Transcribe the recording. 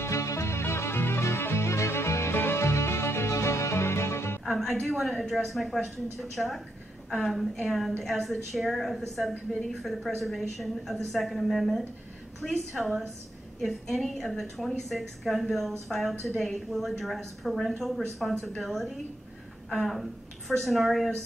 I do want to address my question to Chuck, and as the chair of the subcommittee for the preservation of the Second Amendment, please tell us if any of the 26 gun bills filed to date will address parental responsibility for scenarios.